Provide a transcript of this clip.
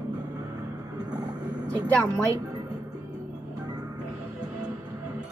Take that, mate.